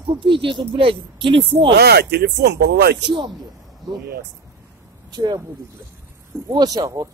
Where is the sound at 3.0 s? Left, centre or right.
Right.